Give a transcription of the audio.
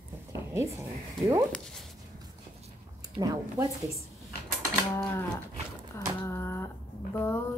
Okay, thank you. Now, what's this?